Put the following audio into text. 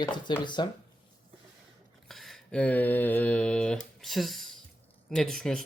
Getirtebilsem. Siz ne düşünüyorsunuz?